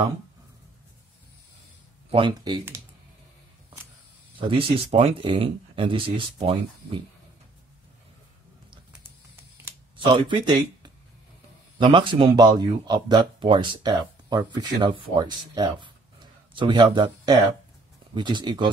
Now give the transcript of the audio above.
Point A. So this is point A and this is point B. So if we take the maximum value of that force F or frictional force F, so we have that F which is equal